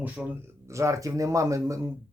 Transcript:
Що жартів нема. Ми